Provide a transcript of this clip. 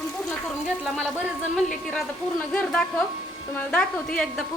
पूर्ण करून घेतला. मला बरेच जण म्हणले की राधा, पूर्ण घर दाखव. तुम्हाला दाखवते एकदा.